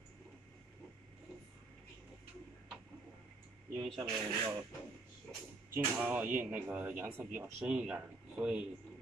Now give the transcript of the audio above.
因为下面要经常要印那个颜色比较深一点的，所以。